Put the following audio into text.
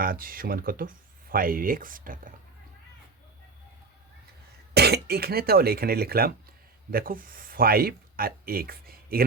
5 সমান কত? 5x টাকা। এখানে তাহলে এখানে লিখলাম দেখো 5 আর এক্স, এখানে।